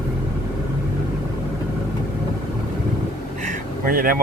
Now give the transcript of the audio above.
ไม่ใช่แล้ว